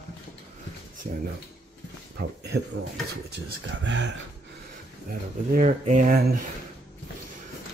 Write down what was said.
See, I know, probably hit the wrong switches. Got that over there, and